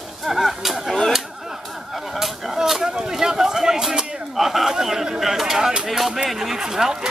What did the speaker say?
Oh, that only happens twice a year. I have one if you guys got it. Hey, old man, you need some help?